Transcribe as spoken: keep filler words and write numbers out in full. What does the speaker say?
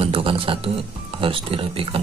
Bentukan satu harus dirapikan.